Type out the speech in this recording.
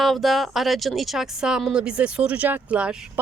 Sınavda aracın iç aksamını bize soracaklar.